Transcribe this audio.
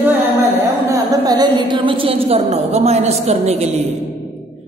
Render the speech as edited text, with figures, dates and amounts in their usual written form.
जो ml है उन्हें हमें पहले लीटर में चेंज करना होगा माइनस करने के लिए।